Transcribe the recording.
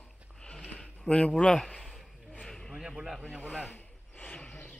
Χρόνια πολλά. Χρόνια πολλά, χρόνια πολλά.